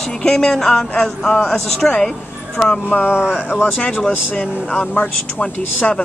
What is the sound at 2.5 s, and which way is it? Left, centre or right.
Speech, centre.